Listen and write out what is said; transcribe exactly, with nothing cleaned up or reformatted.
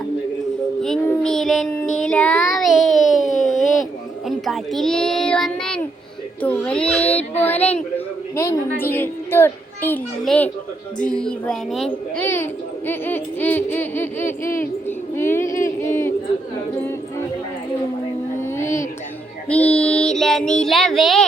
എന്നിലെന്നിലാവേ, N കാറ്റിൽ വന്നൻ തൂവൽ പോലൻ നെഞ്ചിൽ തൊട്ടില്ലേ ജീവനെ. ഉം, ഉം, ഉം, ഉം, ഉം, ഉം, ഉം, ഉം, ഉം, ഉം, ഉം, ഉം, ഉം. നീല നിലവേ.